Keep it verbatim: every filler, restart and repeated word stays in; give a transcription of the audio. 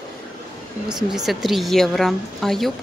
восемьдесят три евро. А юбка